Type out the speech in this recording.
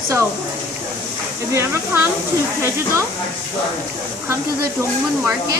So, if you ever come to Jeju-do, come to the Dongmun Market.